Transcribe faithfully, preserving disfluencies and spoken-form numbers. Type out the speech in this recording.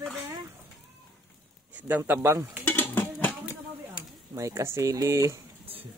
Isdang tabang. May kasili.